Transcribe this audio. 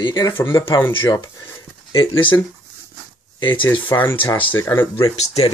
You get it from the pound shop. Listen, it is fantastic and it rips dead.